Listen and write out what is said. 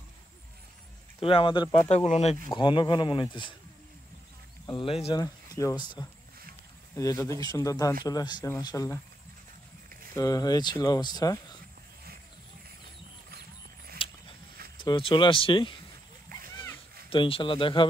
তবে আমাদের পাতাগুলো অনেক ঘন ঘন মনে হইতেছে, আল্লাহই জানে কি অবস্থা। এটা দেখি সুন্দর ধান চলে আসছে মাশাআল্লাহ। তো হয়েছিল অবস্থা। তো চলে আসছি, তো ইনশাল্লাহ দেখা হবে।